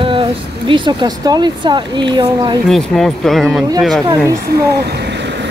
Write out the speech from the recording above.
Visoka stolica i ovaj... Nismo uspjeli montirati. Nismo.